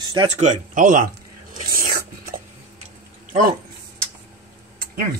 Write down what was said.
That's good. Hold on. Oh.